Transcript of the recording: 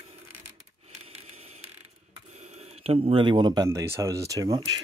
Don't really want to bend these hoses too much.